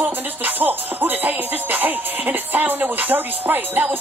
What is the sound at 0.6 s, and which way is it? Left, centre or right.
Music, right.